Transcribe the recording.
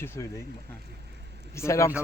Şey söyleyin. Bir selam.